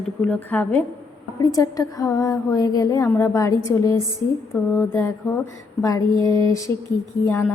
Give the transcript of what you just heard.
গুলো খাবে। পাপড়ি চাটটা খাওয়া হয়ে গেলে আমরা বাড়ি চলে এসেছি। তো দেখো বাড়ি এসে কি কি আনা।